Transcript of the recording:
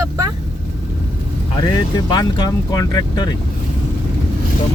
पप्पा? अरे, ते बांधकाम कॉन्ट्रॅक्टर आहे. तर.